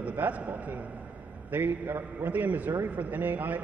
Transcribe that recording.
The basketball team. Weren't they in Missouri for the NAIA?